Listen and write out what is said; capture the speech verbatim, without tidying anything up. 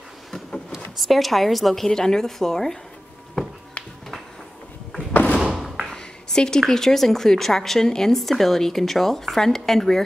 Spare tire is located under the floor. Safety features include traction and stability control, front and rear.